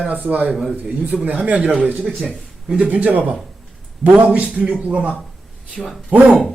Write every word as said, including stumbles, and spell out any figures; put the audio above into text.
Y 인수분해 하면이라고 했지, 그치? 그럼 이제 문제 봐봐. 뭐 하고 싶은 욕구가 막 치환. 어!